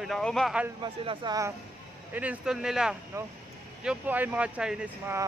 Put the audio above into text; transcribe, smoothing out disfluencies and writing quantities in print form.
Na umaalma sila sa in-install nila, no? Yun po ay mga Chinese, mga